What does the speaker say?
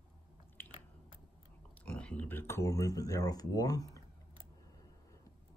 A little bit of core movement there off one.